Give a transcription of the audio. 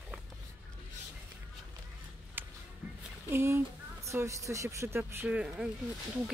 I coś, co się przyda przy długiej.